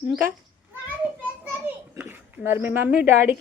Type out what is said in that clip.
ఇంకా మరి మీ మమ్మీ డాడీకి.